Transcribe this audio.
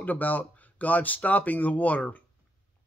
About God stopping the water.